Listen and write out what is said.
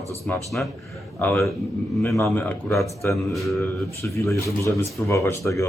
Smaczne, ale my mamy akurat ten przywilej, że możemy spróbować tego.